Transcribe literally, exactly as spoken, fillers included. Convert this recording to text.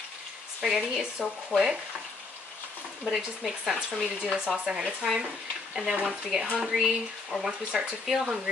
Spaghetti is so quick, but it just makes sense for me to do the sauce ahead of time. And then once we get hungry, or once we start to feel hungry,